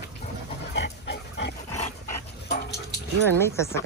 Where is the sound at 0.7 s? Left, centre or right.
Left.